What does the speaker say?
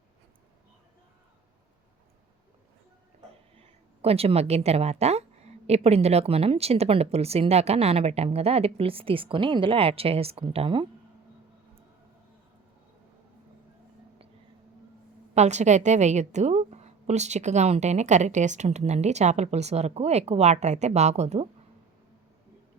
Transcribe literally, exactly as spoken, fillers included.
కొంచెం మగ్గిన తర్వాత ఇప్పుడు ఇందులోకి మనం చింతపండు పులుసు ఇందాక నానబెట్టాం కదా, అది పులుసు తీసుకొని ఇందులో యాడ్ చేసుకుంటాము. పలుచగా అయితే వేయొద్దు, పులుసు చిక్కగా ఉంటేనే కర్రీ టేస్ట్ ఉంటుందండి. చేపల పులుసు వరకు ఎక్కువ వాటర్ అయితే బాగోదు.